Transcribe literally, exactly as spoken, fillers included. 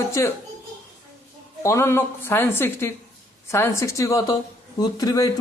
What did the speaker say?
হচ্ছে অন্যোন্যক sign সিক্সটির। Sign sixty কত? Root three by two.